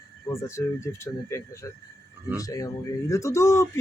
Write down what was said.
Bo zaczęły dziewczyny piękne szedł. Iść, a ja mówię, ile to dupi?